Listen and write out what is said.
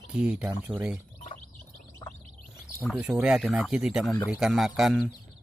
Pagi dan sore. Untuk sore Aden Aji tidak memberikan makan.